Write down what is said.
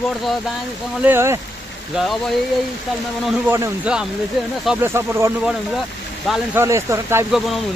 पर्छ दामीसँगले है। ल अब यही स्टाइलमा बनाउनु पर्ने हुन्छ हामीले चाहिँ होइन, सबले सपोर्ट गर्नुपर्ने हुन्छ। बालेन सरले यस्तो टाइपको बनाउनु।